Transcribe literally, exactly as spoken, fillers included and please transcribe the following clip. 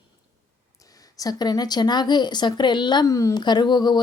ಸಕ್ಕರೆನ ಚೆನ್ನಾಗಿ ಸಕ್ಕರೆ ಎಲ್ಲ ಕರಗೋಗೋ.